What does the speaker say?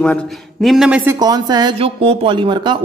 निम्न में से कौन सा है जो कोपॉलीमर का